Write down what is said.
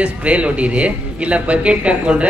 Spray ಹೊಡೀರಿ, ಇಲ್ಲ bucket ಹಾಕೊಂಡ್ರೆ.